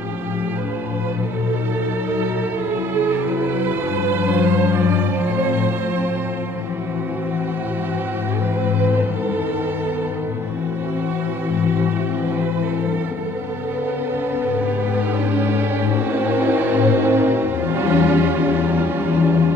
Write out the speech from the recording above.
(no speech)